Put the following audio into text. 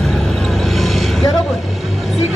여러분, 지금.